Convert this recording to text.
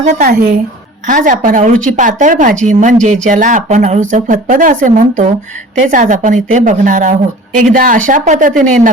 स्वागत आहे. आज आपण अळूची पातळ भाजी म्हणजे ज्याला आपण अळूचं फतफद असे म्हणतो तेच आज आपण इथे बघणार आहोत. एकदा अशा पद्धतीने.